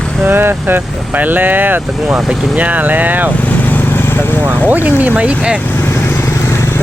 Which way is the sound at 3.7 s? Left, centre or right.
Left.